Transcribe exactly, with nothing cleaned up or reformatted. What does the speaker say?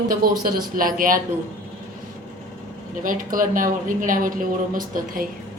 તો બહુ સરસ લાગે આદુ અને વ્હાઈટ કલરના રીંગણા હોય એટલે ઓળો મસ્ત થાય.